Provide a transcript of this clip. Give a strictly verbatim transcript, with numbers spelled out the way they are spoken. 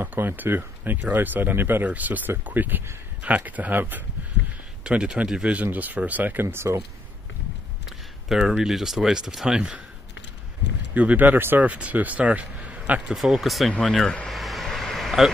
Not going to make your eyesight any better. It's just a quick hack to have twenty twenty vision just for a second. So they're really just a waste of time. You'll be better served to start active focusing when you're out.